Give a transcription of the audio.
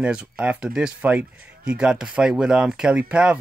As after this fight, he got to fight with Kelly Pavlik.